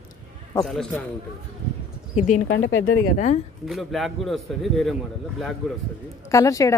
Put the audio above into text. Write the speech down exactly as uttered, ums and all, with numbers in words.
చాలా స్ట్రాంగ్ ఉంటుంది. ఇది దీనికంటే పెద్దది కదా. ఇందులో బ్లాక్ కూడా వస్తుంది, వేరే మోడల్ బ్లాక్ కూడా వస్తుంది. Colour shade.